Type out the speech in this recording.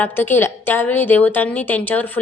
प्राप्त केला. त्यावेळी देवतांनी त्यांच्यावर.